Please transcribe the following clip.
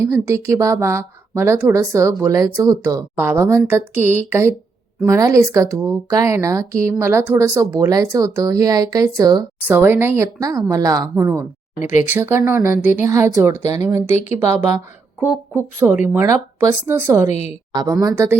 म्हणते की बाबा, मला थोडंसं बोलायचं होतं. बाबा म्हणतात की काही म्हणालीस का तू? काय ना की मला थोडंसं बोलायचं होतं, हे ऐकायचं सवय नाही येत ना मला म्हणून. आणि प्रेक्षकांना नंदिनी हात जोडते आणि म्हणते की बाबा, खूप खूप सॉरी, मनापासनं सॉरी. बाबा म्हणतात.